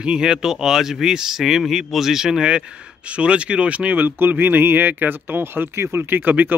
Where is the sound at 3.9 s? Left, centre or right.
Right.